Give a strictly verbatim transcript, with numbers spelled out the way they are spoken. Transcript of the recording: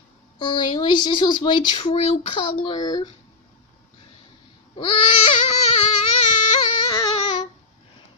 Oh, I wish this was my true color. Ah!